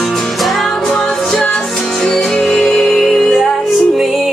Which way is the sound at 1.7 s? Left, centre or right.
Centre.